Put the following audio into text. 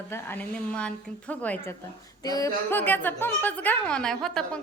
आणि निम्म आणखीन फुगवायचं. तर ते फुग्याचा पंपच गावा नाही होता पण.